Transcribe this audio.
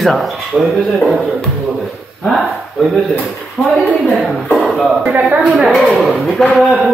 हाँ? निकल रहा है।